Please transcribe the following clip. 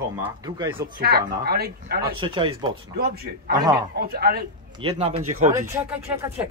Druga jest odsuwana, tak, ale a trzecia jest boczna. Dobrze, ale jedna będzie chodzić. Ale czekaj, czekaj, czekaj.